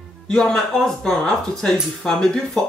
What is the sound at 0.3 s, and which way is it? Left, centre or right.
Speech, centre.